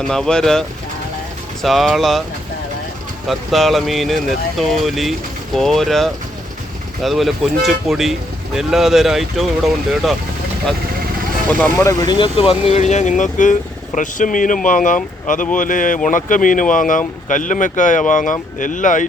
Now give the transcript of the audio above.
നവര, ചാള, കത്താള മീൻ, നെത്തോലി, കോര, അതുപോലെ കൊഞ്ചുപ്പൊടി, എല്ലാതരം ഐറ്റവും ഇവിടെ ഉണ്ട് കേട്ടോ. അപ്പോൾ നമ്മുടെ വിഴിഞ്ഞത്ത് വന്നു കഴിഞ്ഞാൽ നിങ്ങൾക്ക് ഫ്രഷ് മീനും വാങ്ങാം, അതുപോലെ ഉണക്ക മീൻ വാങ്ങാം, കല്ലുമെക്കായ വാങ്ങാം, എല്ലാ.